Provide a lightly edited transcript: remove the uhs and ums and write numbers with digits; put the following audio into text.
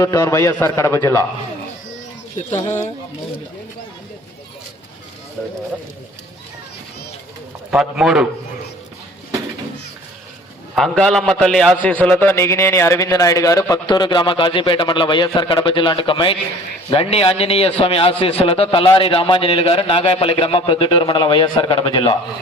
Town YSR Kadapa జిల్లా. 13. అంకాలమ్మ తల్లి ఆశీస్సులతో నిగినేని అరవింద్ నాయుడు గారు, పత్తూరు గ్రామ, కాజీపేట మండలం, వైఎస్ఆర్ కడప జిల్లా అండ్ కమైట్. గండి ఆంజనేయ స్వామి ఆశీస్సులతో తలారి రామాంజనేయులు గారు, నాగాయపల్లి గ్రామ, ప్రొద్దుటూరు మండలం, వైఎస్ఆర్ కడప జిల్లా.